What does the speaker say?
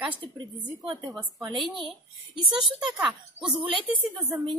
Ще предизвиквате възпаление. И също така, позволете си да замените